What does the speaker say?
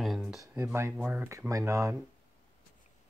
And it might work, it might not.